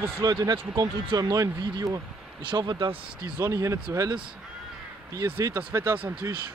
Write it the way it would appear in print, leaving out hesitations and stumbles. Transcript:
Servus Leute und herzlich willkommen zurück zu einem neuen Video. Ich hoffe, dass die Sonne hier nicht zu hell ist. Wie ihr seht, das Wetter ist natürlich